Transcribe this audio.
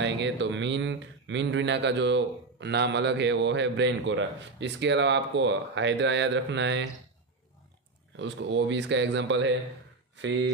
आएंगे। तो मीनड्रीना का जो नाम अलग है वो है ब्रेन कोरल। इसके अलावा आपको हाइड्रा याद रखना है, उसको वो भी इसका एग्जांपल है। फिर।